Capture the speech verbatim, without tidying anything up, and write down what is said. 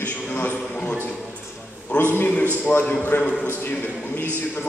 тисячі одинадцятому році, про зміни в складі окремих постійних комісій.